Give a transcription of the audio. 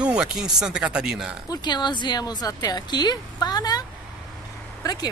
Aqui em Santa Catarina. Porque nós viemos até aqui para quê?